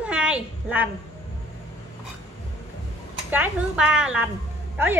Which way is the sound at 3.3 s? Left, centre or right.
Centre.